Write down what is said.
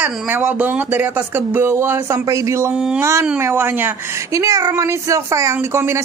Mewah banget dari atas ke bawah sampai di lengan mewahnya. Ini Armani Silk sayang, dikombinasi.